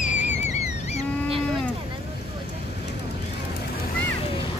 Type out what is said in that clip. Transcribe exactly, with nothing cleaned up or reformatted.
អ្នកលក់ចេះណាលក់លក់ចេះ។